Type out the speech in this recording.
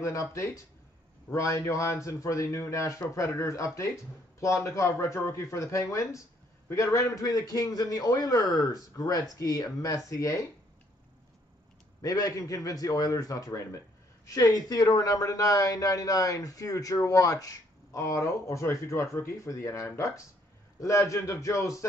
Update. Ryan Johansson for the new Nashville Predators update. Plotnikov retro rookie for the Penguins. We got a random between the Kings and the Oilers. Gretzky, Messier. Maybe I can convince the Oilers not to random it. Shea Theodore, number to 999, Future Watch auto, or sorry, Future Watch rookie for the Anaheim Ducks. Legend of Joe.